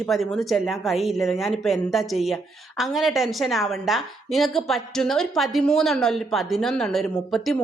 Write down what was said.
13 ചെല്ലാൻ കഴിയില്ലല്ലോ, ഞാനിപ്പോൾ എന്താ ചെയ്യുക? അങ്ങനെ ടെൻഷൻ ആവണ്ട. നിങ്ങൾക്ക് പറ്റുന്ന ഒരു 13 എണ്ണോ ഒരു 11 എണ്ണോ ഒരു 33.